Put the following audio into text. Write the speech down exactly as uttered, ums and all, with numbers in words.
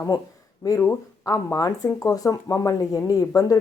మీరు ఆ మాన్సింగ్ కోసం మమ్మల్ని ఎన్ని ఇబ్బందులు.